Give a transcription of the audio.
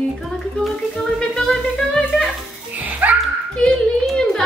Coloca, coloca, coloca, coloca, coloca. Que linda!